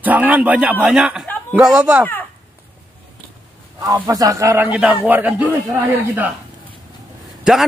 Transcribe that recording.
Jangan banyak-banyak. Enggak apa-apa. Apa sekarang kita keluarkan jurus terakhir kita? Jangan.